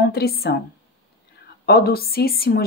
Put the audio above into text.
Contrição. Ó Dulcíssimo